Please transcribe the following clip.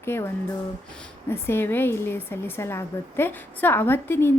ಒಂದು ಸೇವೆ ಇಲ್ಲಿ ಸಲ್ಲಿಸಲಾಗುತ್ತೆ. ಸೊ ಅವತ್ತಿನಿಂದ.